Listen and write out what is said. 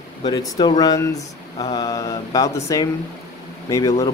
But it still runs about the same, maybe a little